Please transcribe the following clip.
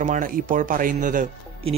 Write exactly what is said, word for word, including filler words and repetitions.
ഇപ്പോൾ പറയുന്നത്. ഇനി.